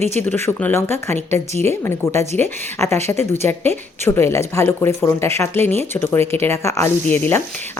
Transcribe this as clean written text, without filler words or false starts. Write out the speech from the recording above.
দিচ্ছি দুটো শুকনো লঙ্কা, খানিকটা জিরে মানে গোটা জিরে, আর তার সাথে দু চারটে ছোটো এলাচ। ভালো করে ফোড়নটা সাতলে নিয়ে ছোটো করে কেটে রাখা আলু দিয়ে দিলাম।